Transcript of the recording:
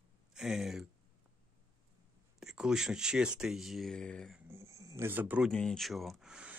Екологічно чистий, не забруднює нічого.